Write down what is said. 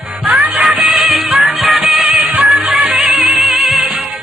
Bangladesh, Bangladesh, Bangladesh.